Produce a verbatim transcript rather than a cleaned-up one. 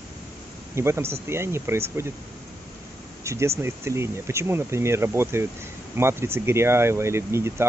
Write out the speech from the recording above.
И в этом состоянии происходит чудесное исцеление. Почему, например, работают матрицы Горяева или медитации?